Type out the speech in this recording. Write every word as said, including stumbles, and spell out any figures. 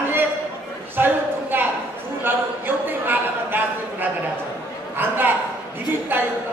हामीले सयौं थुङ्गा फुलहरू एउटै मालामा गाँच्ने कुरा गरेका छौँ। हाम्रा विविधतायुक्त।